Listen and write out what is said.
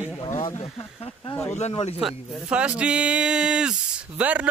First is Verna.